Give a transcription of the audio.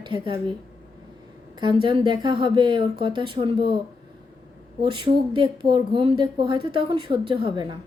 ঠেকাবি। কারণ যখন দেখা হবে, ওর কথা শুনবো, ওর সুখ দেখবো, ওর ঘুম দেখবো, হয়তো তখন সহ্য হবে না।